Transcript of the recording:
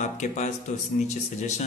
आपके पास तो नीचे सजेशन।